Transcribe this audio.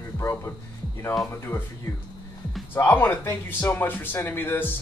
Me, bro, but you know, I'm gonna do it for you. So I want to thank you so much for sending me this.